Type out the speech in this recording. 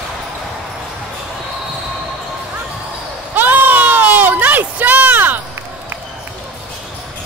Oh, nice job!